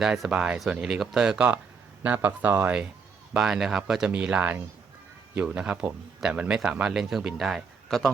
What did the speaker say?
ได้สบาย ส่วนเฮลิคอปเตอร์ก็หน้าปากซอยบ้านนะครับ ก็จะมีลาน อยู่นะครับผม แต่มันไม่สามารถเล่นเครื่องบินได้ ก็ต้อง